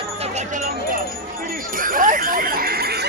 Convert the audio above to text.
কাঁচা লঙ্কা 30 টাকা।